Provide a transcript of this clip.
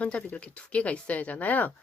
손잡이가 이렇게 두 개가 있어야 하잖아요.